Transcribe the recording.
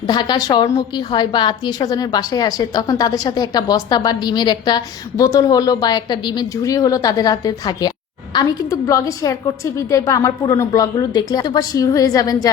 ঢাকা শহরমুখী হয় বা আত্মীয় স্বজনের বাসায় আসে, তখন তাদের সাথে একটা বস্তা বা ডিমের একটা বোতল হলো বা একটা ডিমের ঝুড়ি হলো তাদের হাতে থাকে। আমি কিন্তু ব্লগে শেয়ার করছি বিদায় বা আমার পুরোনো ব্লগগুলো দেখলে বা শিওর হয়ে যাবেন যে।